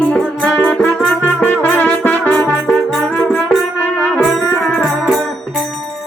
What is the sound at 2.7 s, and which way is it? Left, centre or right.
Music, centre.